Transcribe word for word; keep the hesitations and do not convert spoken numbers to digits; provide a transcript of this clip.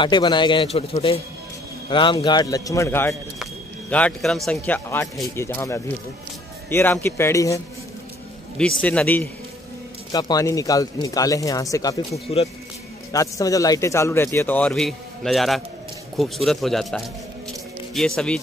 घाटे बनाए गए हैं छोटे छोटे, राम घाट, लक्ष्मण घाट। घाट क्रम संख्या आठ है ये जहाँ मैं अभी हूँ। ये राम की पैड़ी है, बीच से नदी का पानी निकाल निकाले हैं यहाँ से। काफ़ी खूबसूरत, रात के समय जब लाइटें चालू रहती है तो और भी नज़ारा खूबसूरत हो जाता है। ये सभी।